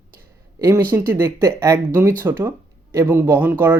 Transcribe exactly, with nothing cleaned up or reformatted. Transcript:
এই মেশিনটি দেখতে একদমই ছোট এবং বহন করার।